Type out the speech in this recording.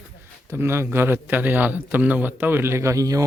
તમને ઘર અત્યારે હાલ તમને બતાવું, એટલે કે અહીંયા.